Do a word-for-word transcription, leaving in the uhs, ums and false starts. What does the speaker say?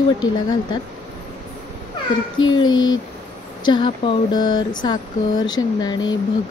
वटीला घालतात. तर केळी, चहा पावडर, साखर, शेंगदाणे, भगर.